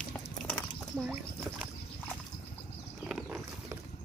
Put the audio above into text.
Maya.